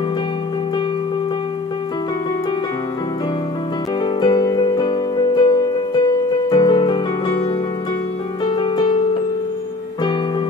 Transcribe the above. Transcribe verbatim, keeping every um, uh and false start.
(no speech)